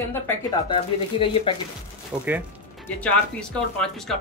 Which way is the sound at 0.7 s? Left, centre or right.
Centre.